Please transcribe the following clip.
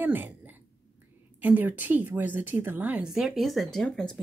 And their teeth, whereas the teeth of lions, there is a difference.